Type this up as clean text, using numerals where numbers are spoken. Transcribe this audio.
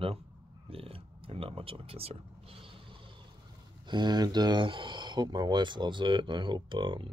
No? Yeah, you're not much of a kisser. And hope my wife loves it. And I hope